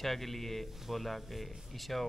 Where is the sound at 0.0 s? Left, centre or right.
Centre.